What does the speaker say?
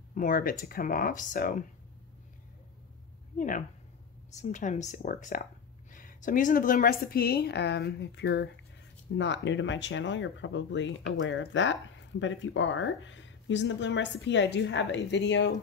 more of it to come off. So, you know, sometimes it works out. So I'm using the Bloom recipe. If you're not new to my channel, you're probably aware of that. But if you are using the Bloom recipe, I do have a video.